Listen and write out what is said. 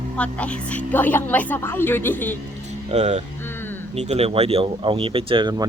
พอแต่งเสร็จก็ยังไม่สบายอยู่ดี เออ นี่ก็เลยไว้เดี๋ยวเอางี้ไปเจอกันวัน